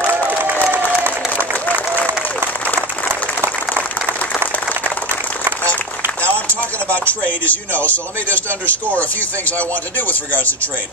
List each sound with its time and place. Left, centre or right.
0.0 s crowd: right
1.0 s applause: right
6.9 s speech: left